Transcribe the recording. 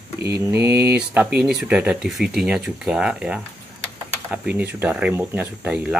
Ini tapi ini sudah ada DVD-nya juga ya. Tapi ini sudah remote-nya sudah hilang.